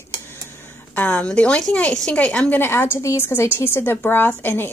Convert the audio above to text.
The only thing I think I am going to add to these, because I tasted the broth and it